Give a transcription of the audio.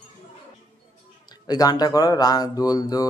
ওই গানটা করো, দোল দোল।